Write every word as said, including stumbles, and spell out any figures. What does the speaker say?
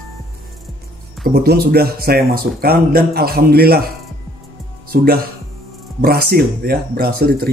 Kebetulan sudah saya masukkan dan alhamdulillah sudah berhasil ya, berhasil diterima.